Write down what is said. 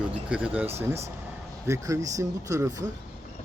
Dikkat ederseniz. Ve kavisin bu tarafı.